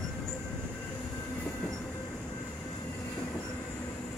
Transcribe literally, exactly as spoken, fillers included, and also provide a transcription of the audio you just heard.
(no speech)